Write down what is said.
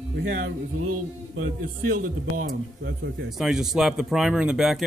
We have is a little, but it's sealed at the bottom, so that's okay. So now you just slap the primer in the back